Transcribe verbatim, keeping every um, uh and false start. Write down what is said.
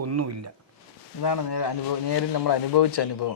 ഒന്നുമില്ല. ഇതാണ് നേരെ അനുഭവം, നേരിൽ നമ്മൾ അനുഭവിച്ച അനുഭവം.